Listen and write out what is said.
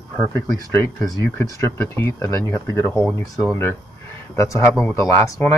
Perfectly straight, because you could strip the teeth and then you have to get a whole new cylinder. That's what happened with the last one.